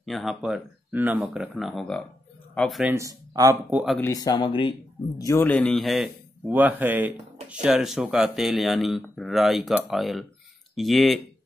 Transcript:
यहाँ पर नमक रखना होगा। अब फ्रेंड्स, आपको अगली सामग्री जो लेनी है वह है सरसों का तेल यानी राई का ऑयल। ये